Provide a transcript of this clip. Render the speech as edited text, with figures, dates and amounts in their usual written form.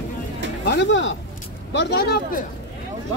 Hanımı, bardağını attı.